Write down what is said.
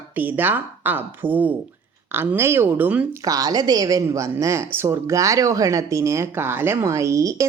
അഭൂ. അങ്ങയോടും കാലദേവൻ വന്ന് സ്വർഗാരോഹണത്തിന് കാലമായി.